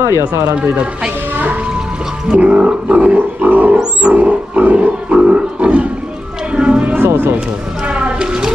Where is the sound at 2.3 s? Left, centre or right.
Right.